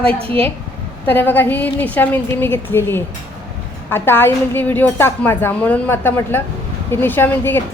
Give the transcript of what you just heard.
लावायची आहे. तर हे बघा, ही निशा मेहंदी मी घेतलेली आहे. आता आई म्हणली व्हिडिओ टाक माझा, म्हणून मग आता म्हटलं ही निशा मेहंदी घेतली.